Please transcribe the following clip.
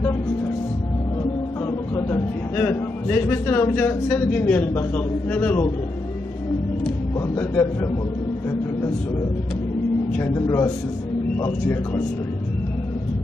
Kurtarsın. Ama bu kadar diyor. Evet. Necmettin amca, seni dinleyelim bakalım. Neler oldu? Van'da deprem oldu. Depremden sonra kendim rahatsızdım. Akciğer kanseriydi.